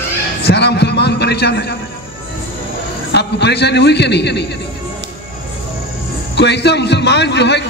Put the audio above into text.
सारा मुसलमान परेशान है। आपको परेशानी हुई क्या नहीं? कोई ऐसा मुसलमान जो है।